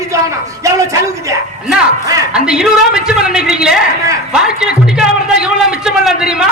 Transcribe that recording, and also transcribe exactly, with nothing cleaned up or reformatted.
வாங்கணும். எவ்வளவு செலவுக்குது? அண்ணா, அந்த இருபது ரூபா மிச்சம் பண்ண நினைக்கிறீங்களே, வாழ்க்கையில குடிக்காம இருந்தா எவ்வளவு மிச்சம் பண்ணலாம் தெரியுமா?